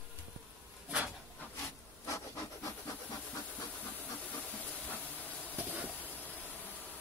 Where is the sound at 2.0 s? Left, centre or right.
Left.